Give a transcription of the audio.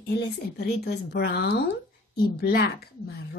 El perrito es brown y black, marrón.